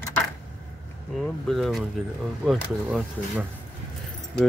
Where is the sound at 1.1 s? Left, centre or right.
Centre.